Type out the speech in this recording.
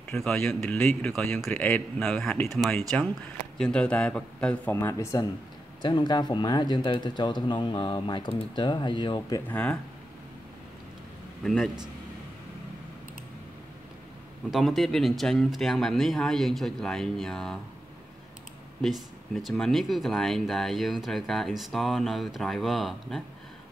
ឬក៏យើង delete ឬក៏យើង create នៅ hard disk ថ្មីអញ្ចឹងយើងត្រូវតែទៅ format វាសិន។អញ្ចឹងក្នុងការ format យើងត្រូវទៅចូលទៅក្នុង My Computer ហើយយកពាក្យថា manage។ បន្តមកទៀតវានឹងចេញផ្ទាំងបែបនេះហើយយើងចុចកន្លែង disk management នេះគឺកន្លែងដែលយើងត្រូវការ install នៅ driver ណា។